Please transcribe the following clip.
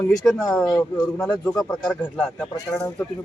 मंगेशकर रुग्णालयात जो का प्रकार घडला त्या प्रकरणाचा तुम्ही.